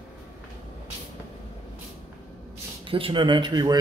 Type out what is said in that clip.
Kitchen and entryway